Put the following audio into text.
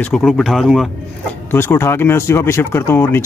इसको कुड़क बिठा दूंगा। तो इसको उठा के मैं उस जगह पे शिफ्ट करता हूँ और नीचे।